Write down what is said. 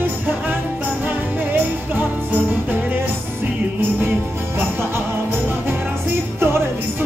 Hän vähän ei katsonut edes silmiin. Vasta aamulla heräsi todellisuuteen.